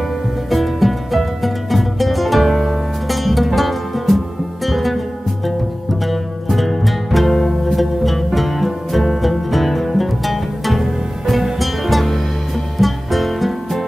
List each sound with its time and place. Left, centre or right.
0.5 s music: centre